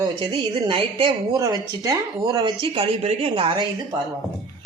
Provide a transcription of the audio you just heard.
வச்சது இது நைட்டே ஊற வச்சுட்டேன். ஊற வச்சு கழுவி பிறகு எங்கள் அரை இது பருவாங்க.